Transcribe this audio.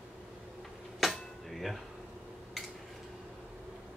Do you?